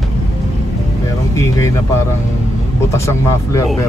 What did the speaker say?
Merong ingay na parang butas ang muffler.